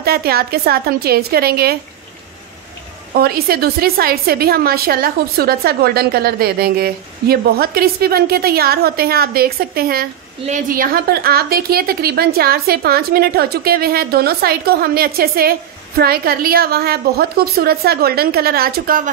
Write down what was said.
एहतियात के साथ हम चेंज करेंगे और इसे दूसरी साइड से भी हम माशाल्लाह खूबसूरत सा गोल्डन कलर दे देंगे। ये बहुत क्रिस्पी बनके तैयार होते हैं, आप देख सकते हैं। ले जी, यहाँ पर आप देखिए तकरीबन 4 से 5 मिनट हो चुके हुए हैं। दोनों साइड को हमने अच्छे से फ्राई कर लिया हुआ है। बहुत खूबसूरत सा गोल्डन कलर आ चुका हुआ।